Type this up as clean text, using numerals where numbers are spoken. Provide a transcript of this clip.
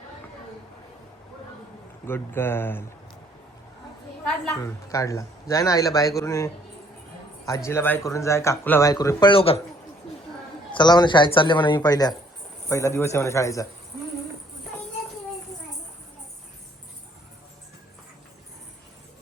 Good girl. काढला. जाय ना, आईला बाय करून ये. आजीला बाय करून जाय, काकूला बाय करून ये. पळ लवकर. चला म्हणा, शाळेत चालले म्हणा मी. पहिला दिवस आहे म्हणा शाळेचा.